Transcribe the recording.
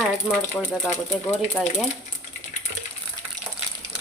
Add ಮಾಡ್ಕೊಳ್ಬೇಕಾಗುತ್ತೆ ಗೋರಿಕಾಯಿಗೆ.